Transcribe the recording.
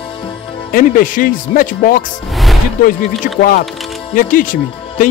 MBX Matchbox de 2024. E aqui, time, tem